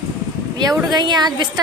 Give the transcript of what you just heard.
ये उठ गई हैं आज बिस्तर।